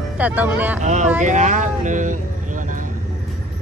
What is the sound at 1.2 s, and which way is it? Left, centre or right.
Vehicle, right.